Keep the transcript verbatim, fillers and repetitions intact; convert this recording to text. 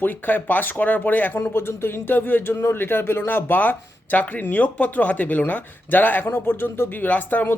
পরীক্ষায় পাশ করার পরে এখনও পর্যন্ত ইন্টারভিউয়ের জন্য লেটার পেলো না বা চাকরির নিয়োগপত্র হাতে পেলো না, যারা এখনও পর্যন্ত রাস্তার মধ্যে।